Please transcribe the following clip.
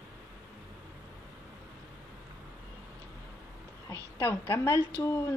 هاي تو كملتو.